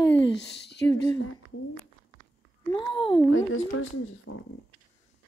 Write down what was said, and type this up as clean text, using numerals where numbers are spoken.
Yes, you do. That cool? No. Like, this person just followed me.